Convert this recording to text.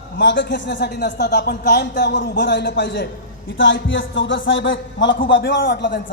मागं खेचण्यासाठी नसतात. आपण कायम त्यावर उभं राहिलं पाहिजे. इथं IPS Chaudhar साहेब आहेत, मला खूप अभिमान वाटला त्यांचा.